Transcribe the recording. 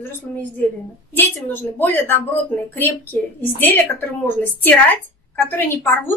Взрослыми изделиями. Детям нужны более добротные, крепкие изделия, которые можно стирать, которые не порвутся.